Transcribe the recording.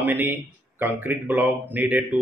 Many concrete block needed to